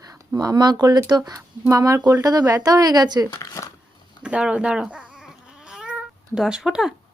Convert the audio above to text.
মামা কোলে তো, মামার কোলটা তো ব্যথা হয়ে গেছে। দাঁড়াও দাঁড়াও, 10 ফোঁটা।